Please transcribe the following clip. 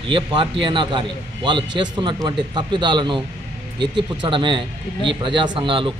ఏ party అయినా కానీ వాళ్ళు చేస్తున్నటువంటి తప్పిదాలను ఎత్తిపుచ్చడమే ఈ ప్రజా సంఘాలు.